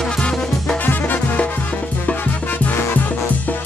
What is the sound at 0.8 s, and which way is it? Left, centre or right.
Music, left.